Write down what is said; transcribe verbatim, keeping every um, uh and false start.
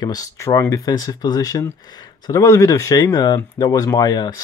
Become a strong defensive position. So that was a bit of shame. Uh, that was my uh,